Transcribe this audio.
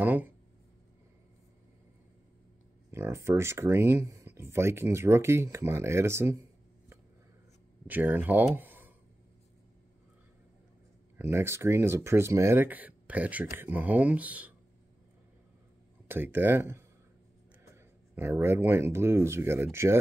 And our first green, Vikings rookie. Come on, Addison. Jaren Hall. Our next green is a prismatic, Patrick Mahomes. I'll take that. Our red, white, and blues, we got a Jet,